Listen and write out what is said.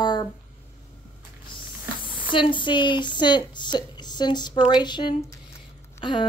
Scentsy Scentspiration.